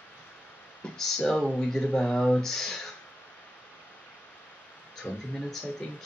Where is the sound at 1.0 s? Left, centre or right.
Centre.